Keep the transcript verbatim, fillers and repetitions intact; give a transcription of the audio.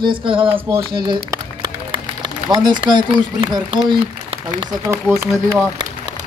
Tlieskať hádam spoločne, že Vaneska je tu už pri Ferkovi, aby sa trochu osmelila.